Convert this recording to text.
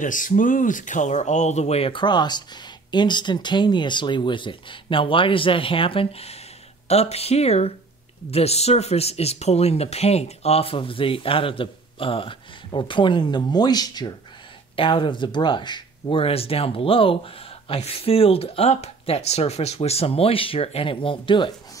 A smooth color all the way across instantaneously with it. Now, why does that happen? Up here, the surface is pulling the paint off of the, out of the, or pulling the moisture out of the brush. Whereas down below, I filled up that surface with some moisture and it won't do it.